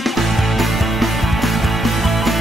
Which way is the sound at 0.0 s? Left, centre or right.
Centre.